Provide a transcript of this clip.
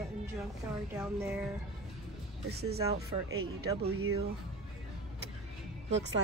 And junkyard down there. This is out for AEW. Looks like.